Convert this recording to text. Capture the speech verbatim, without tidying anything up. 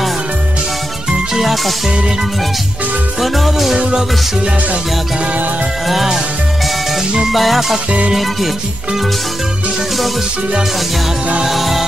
Mu nju ya Kafeero ennungi bona obuwuulu obusibye akanyaga. Mu nnyumba ya Kafeero empya obusibi akanyaga.